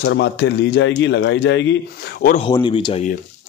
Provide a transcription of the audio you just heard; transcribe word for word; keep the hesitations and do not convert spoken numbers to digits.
Sir माथे ली जाएगी, लगाई जाएगी और होनी भी चाहिए।